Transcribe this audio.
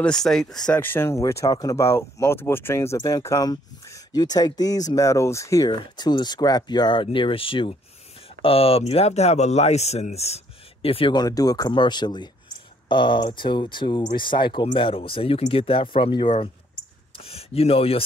Estate section, we're talking about multiple streams of income. You take these metals here to the scrapyard nearest you. You have to have a license if you're going to do it commercially to recycle metals. And you can get that from your